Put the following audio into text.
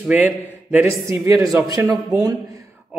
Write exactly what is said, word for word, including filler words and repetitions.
Where there is severe resorption of bone.